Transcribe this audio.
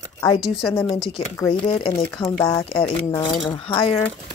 I do send them in to get graded and they come back at a 9 or higher.